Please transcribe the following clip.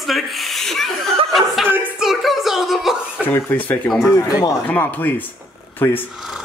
Snake. A snake still comes out of the box. Can we please fake it one more time? Dude, come on. Come on, please. Please.